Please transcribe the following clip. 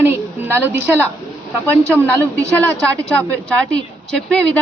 నలు దిశల ప్రపంచం నలు దిశలా చాటి చెప్పే విధంగా.